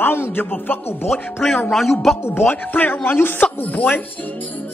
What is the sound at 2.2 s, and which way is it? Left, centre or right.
A man's voice, left.